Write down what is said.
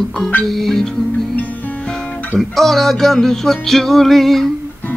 Walk away from me when all I got is what you leave.